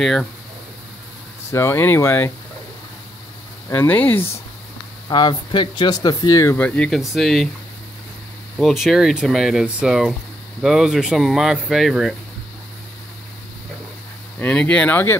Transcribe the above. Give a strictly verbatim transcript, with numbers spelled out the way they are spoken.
Here. So anyway, and these I've picked just a few, but you can see little cherry tomatoes. So those are some of my favorite. And again, I'll get